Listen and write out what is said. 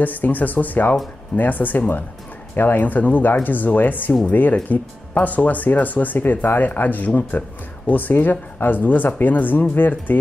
Assistência Social nesta semana. Ela entra no lugar de Zoé Silveira, que passou a ser a sua secretária adjunta. Ou seja, as duas apenas inverteram.